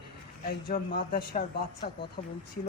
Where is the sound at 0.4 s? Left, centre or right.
Left.